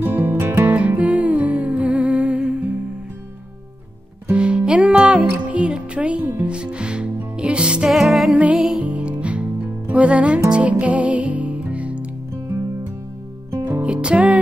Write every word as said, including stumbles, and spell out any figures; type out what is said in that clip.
Mm. In my repeated dreams, you stare at me with an empty gaze. You turn.